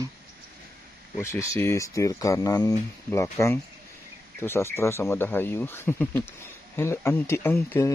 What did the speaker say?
Posisi setir kanan belakang itu Sastra sama Dahayu. Hello anti angke.